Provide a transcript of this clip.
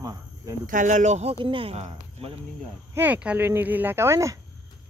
Yang duduk. Kalau Lohor kenal. Ha, semalam meninggal. Hei, kalau ini lila kat mana?